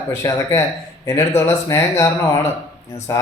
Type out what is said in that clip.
പക്ഷെ അതൊക്കെ എന്റെ അടുത്തുള്ള സ്നേഹം കാരണമാണ്.